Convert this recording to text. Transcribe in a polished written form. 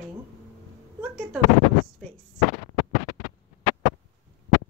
Look at those ghost face.